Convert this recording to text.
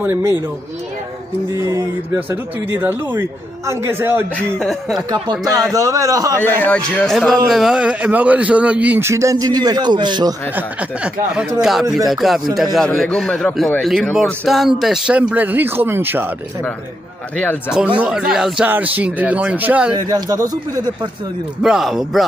Nemmeno. Quindi dobbiamo stare tutti dietro a lui, anche se oggi ha cappottato, però vabbè. Oggi non sta. Vabbè, ma quelli sono gli incidenti di percorso. Esatto. Capita. Le gomme troppo vecchie. L'importante è sempre ricominciare. Bravo. Rialzarsi. Rialzarsi, ricominciare. È rialzato subito ed è partito di nuovo. Bravo, bravo.